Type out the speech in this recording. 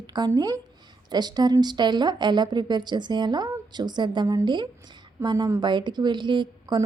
కార్న్ని restaurant స్టైల్లో ఎలా prepare చేసేయాలో చూసేద్దామండి. మనం బయటికి వెళ్ళి.